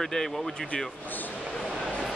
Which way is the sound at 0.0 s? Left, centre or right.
Centre.